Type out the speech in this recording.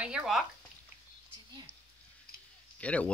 Right here, walk. It's in here. Get it.